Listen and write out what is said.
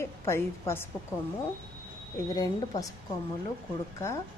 ఇది పసుపు కొమ్ము, ఇవి రెండు పసుపు కొమ్ములు, కుడుక.